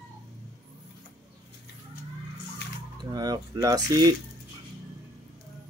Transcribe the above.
Klasi.